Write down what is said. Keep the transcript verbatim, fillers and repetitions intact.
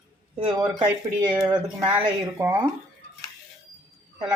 இது ஒரு கைப்பிடி அதுக்கு மேலே இருக்கும்.